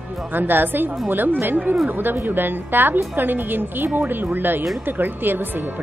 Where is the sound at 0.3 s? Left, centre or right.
Right.